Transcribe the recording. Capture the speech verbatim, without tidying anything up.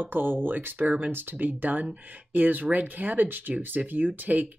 Experiments to be done is red cabbage juice. If you take